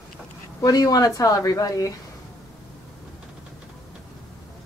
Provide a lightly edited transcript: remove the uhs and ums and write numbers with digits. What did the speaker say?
What do you want to tell everybody?